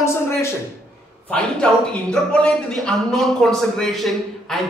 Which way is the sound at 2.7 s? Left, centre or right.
Centre.